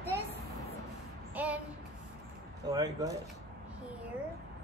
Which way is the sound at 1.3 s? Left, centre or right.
Centre.